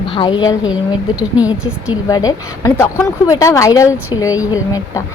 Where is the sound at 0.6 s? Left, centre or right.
Centre.